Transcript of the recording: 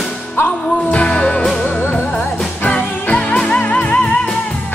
I would, baby.